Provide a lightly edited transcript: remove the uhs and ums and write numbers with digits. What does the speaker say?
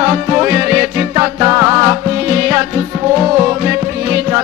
Tvoje riječi tata i ja ću svome pričat.